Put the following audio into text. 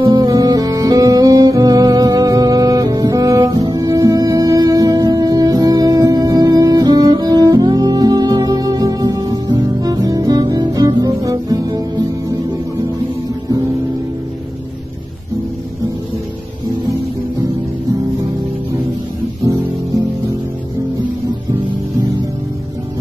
(no speech)